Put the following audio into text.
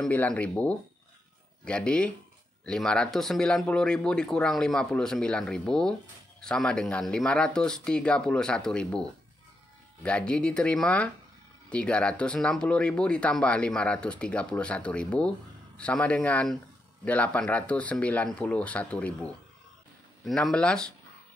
9.000. Jadi 590.000 dikurang 59.000 sama dengan 531.000. Gaji diterima 360.000 ditambah 531.000 sama dengan 891.000. 16.